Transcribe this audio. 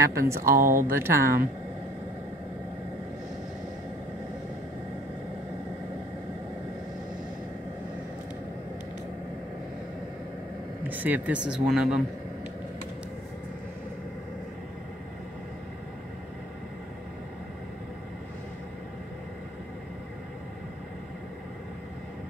Happens all the time. Let me see if this is one of them.